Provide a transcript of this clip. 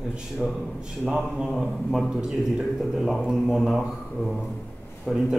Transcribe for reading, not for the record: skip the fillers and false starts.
Deci, și l-am mărturie directă de la un monah, Părintele.